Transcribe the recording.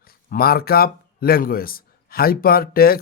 Markup language, hyper text.